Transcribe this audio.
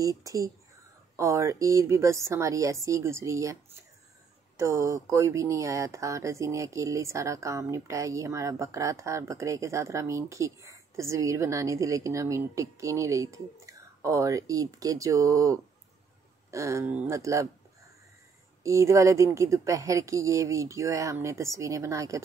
ईद थी और ईद भी बस हमारी ऐसी ही गुजरी है, तो कोई भी नहीं आया था। रज़ी ने अकेले ही सारा काम निपटाया। ये हमारा बकरा था, बकरे के साथ रामीन की तस्वीर बनानी थी, लेकिन रामीन टिक ही नहीं रही थी। और ईद के जो मतलब ईद वाले दिन की दोपहर की ये वीडियो है, हमने तस्वीरें बना के।